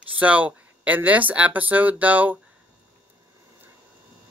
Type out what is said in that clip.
So, in this episode, though,